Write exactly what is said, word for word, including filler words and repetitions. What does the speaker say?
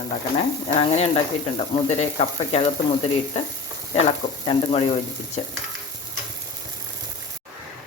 ഉണ്ടാക്കണേ. ഞാൻ അങ്ങനെ ഉണ്ടാക്കിയിട്ടുണ്ട്. മുതിര കപ്പയ്ക്കകത്ത് മുതിരയിട്ട് ഇളക്കും, രണ്ടും കൂടി യോജിപ്പിച്ച്.